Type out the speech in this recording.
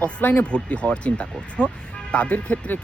অফলাইনে ভর্তি হওয়ার চিন্তা করছো, তাদের ক্ষেত্রে।